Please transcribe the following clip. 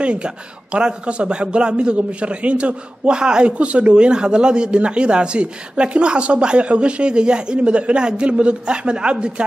Qoraalka kasoo baxay Golaha Midowga Musharaxiinta waxa ay kusoo dhaweeyeen hadaladii dhinacyadaasi, laakiin waxaa soo baxay xogo sheegaya in madaxweynaha Galmudug Axmed Cabdi.